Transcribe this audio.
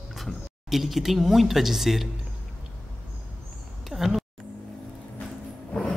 Ele que tem muito a dizer.